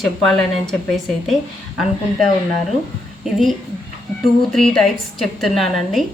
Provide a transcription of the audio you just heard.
చెప్పాలని అని చెప్పేసి అయితే అనుకుంటా ఉన్నారు. ఇది 2-3 టైప్స్ చెప్తున్నానండి.